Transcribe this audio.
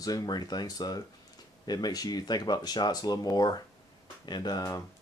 Zoom or anything, so it makes you think about the shots a little more. And